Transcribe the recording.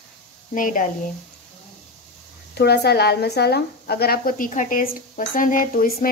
नहीं डालिए। थोड़ा सा लाल मसाला, अगर आपको तीखा टेस्ट पसंद है तो इसमें।